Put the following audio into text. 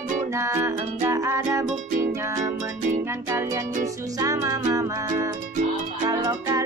Guna, enggak ada buktinya. Mendingan kalian nyusu sama mama. Kalau kalian.